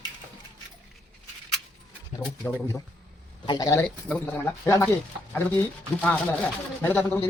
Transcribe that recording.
काय करायला रे? बघू तुला काय म्हणला. हे बाकी अगरबत्ती, धूप, हा, चांगलं झालं का? नैवेद्य अर्पण करून.